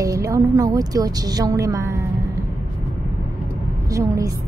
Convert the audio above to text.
Liệu nó có chua chỉ rong đi mà rong đi.